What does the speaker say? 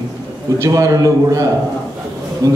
ఉద్యమాలలో కూడా.